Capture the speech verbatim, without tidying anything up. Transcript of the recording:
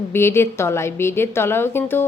বেডের তলায়, বেডের তলায়ও কিন্তু।